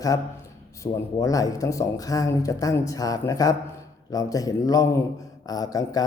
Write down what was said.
ครับ ส่วนหัวไหล่ทั้งสองข้างนี้จะตั้งฉากนะครับ เราจะเห็นร่องกลาง